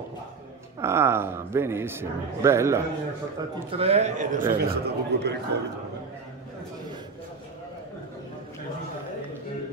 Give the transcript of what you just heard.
Ah, benissimo, bella. Ne sono saltati tre e adesso abbiamo saltato due per il Covid.